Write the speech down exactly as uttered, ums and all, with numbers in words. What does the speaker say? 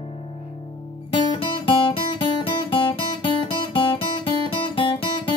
(no speech)